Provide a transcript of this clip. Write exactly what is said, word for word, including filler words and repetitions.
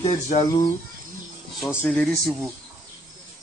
Être jaloux, sorcellerie sur vous.